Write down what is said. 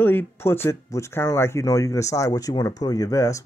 Really puts it, which kind of like, you know, you can decide what you want to put on your vest.